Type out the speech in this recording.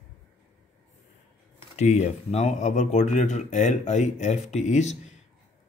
TF. Now our quadrilateral LIFT is